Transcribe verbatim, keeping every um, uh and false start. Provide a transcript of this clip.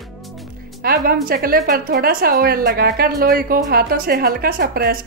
अब हम चकले पर थोड़ा सा ऑयल लगाकर लोई को हाथों से हल्का सा प्रेस।